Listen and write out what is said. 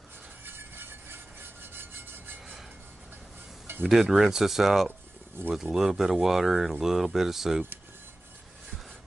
We did rinse this out with a little bit of water and a little bit of soap.